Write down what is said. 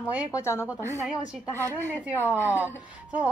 もう英子ちゃんのことみんなよう知ってはるんですよ。そう。